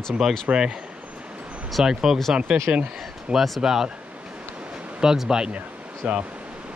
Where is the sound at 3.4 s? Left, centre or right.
Centre.